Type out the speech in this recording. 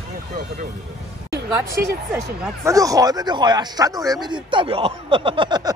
不要喝这种酒。鹅皮是自是鹅。那就好，那就好呀，山东人民的代表。